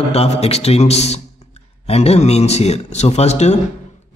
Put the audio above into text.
Of extremes and means here. So first